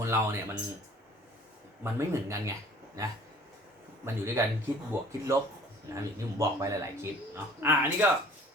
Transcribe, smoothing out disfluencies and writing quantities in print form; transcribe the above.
คนเราเนี่ยมันไม่เหมือนกันไงนะ มันอยู่ด้วยกันคิดบวกคิดลบนะครับอย่างที่ผมบอกไปหลาย ๆ คลิปเนาะอันนี้ก็